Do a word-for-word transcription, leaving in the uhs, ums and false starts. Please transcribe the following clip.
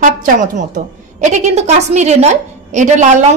Half চামচ মতো। এটা কিন্তু কাশ্মীরে নয়, এটা লাল লঙ্কা।